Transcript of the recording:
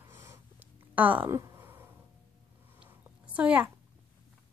So yeah.